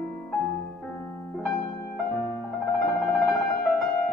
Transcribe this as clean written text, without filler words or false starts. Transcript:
(no speech)